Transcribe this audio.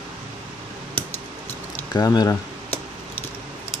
Камера.